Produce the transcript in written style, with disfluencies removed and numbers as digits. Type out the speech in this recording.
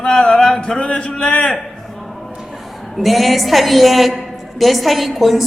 나랑 결혼해 줄래? 내 사위.